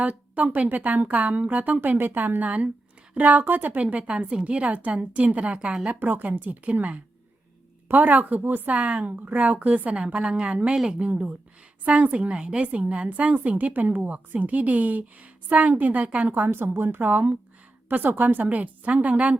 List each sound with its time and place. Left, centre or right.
0.0 s a woman's voice: right
6.0 s a woman's voice: right
9.9 s a woman's voice: centre
16.3 s a woman's voice: right